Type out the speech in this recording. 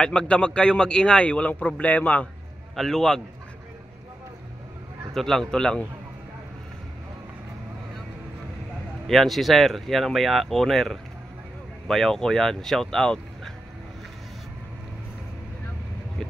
Kahit magdamag kayo mag-ingay, walang problema. Ang luwag. Ito lang, ito lang. Yan si sir, yan ang may owner. Bayaw ko yan. Shout out.